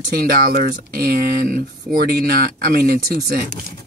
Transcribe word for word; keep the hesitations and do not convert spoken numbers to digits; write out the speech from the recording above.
dollars and forty-nine, I mean, and two cents.